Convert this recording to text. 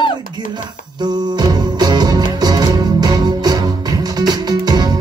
गिरा दो।